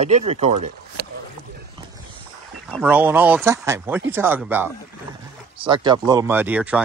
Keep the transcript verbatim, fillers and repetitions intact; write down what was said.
I did record it. I'm rolling all the time. What are you talking about? Sucked up a little mud here trying.